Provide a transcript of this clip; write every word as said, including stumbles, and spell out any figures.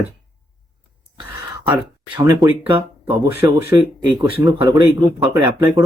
আর সামনে পরীক্ষা, তো অবশ্যই অবশ্যই এই কোশ্চেনগুলো ভালো করে, এইগুলো ভালো করে অ্যাপ্লাই করো।